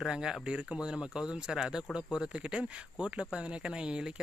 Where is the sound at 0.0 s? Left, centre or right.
Centre.